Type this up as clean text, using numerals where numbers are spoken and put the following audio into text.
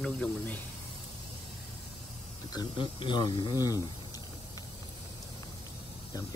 Hinog naman eh. Ngon.